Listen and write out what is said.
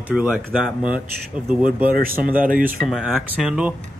Through like that much of the wood butter. Some of that I use for my axe handle.